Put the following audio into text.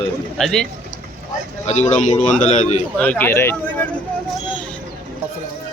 అది? అది కూడా 300 అది. Okay, right.